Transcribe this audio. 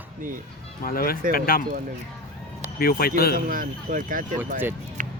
นี่ มาเลยเว้ย Excel กันดั้ม ตัวหนึ่ง บิลไฟเตอร์ ทำงานเปิดการ์ด7ใบ เจ็ด